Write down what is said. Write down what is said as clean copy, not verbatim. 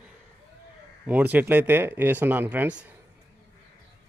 3 చెట్లు అయితే వేస్తున్నాను ఫ్రెండ్స్.